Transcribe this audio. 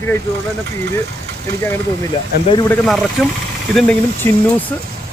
കഴിച്ചതുകൊണ്ട് തന്നെ ഫീല് എനിക്ക് അങ്ങനെ തോന്നില്ല. എന്തായാലും ഇവിടെയൊക്കെ നിറച്ചും ഇതുണ്ടെങ്കിലും ചിന്നൂസ്.